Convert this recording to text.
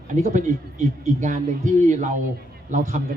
อันนี้ก็เป็นอีกงานหนึ่งที่เราทำกัน